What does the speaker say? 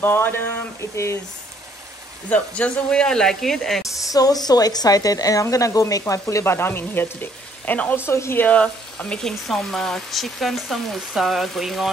Bottom, it is just the way I like it, and so excited. And I'm gonna go make my poulet badam in here today. And also here I'm making some chicken samosa going on.